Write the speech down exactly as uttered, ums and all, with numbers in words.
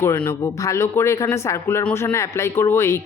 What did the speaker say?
করে নেবো। ভালো করে এখানে সার্কুলার মোশনে অ্যাপ্লাই করব এই।